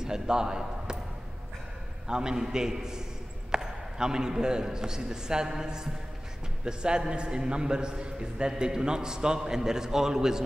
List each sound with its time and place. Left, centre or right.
0.0 s a man's voice: centre
2.0 s a man's voice: centre